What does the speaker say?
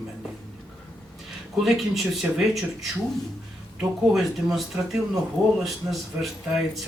Іменинника. Коли кінчився вечір, чую, до когось демонстративно голосно звертається.